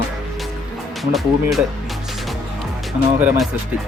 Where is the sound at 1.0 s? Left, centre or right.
Centre.